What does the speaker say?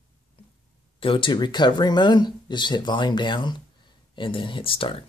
Go to recovery mode, just hit volume down and then hit start.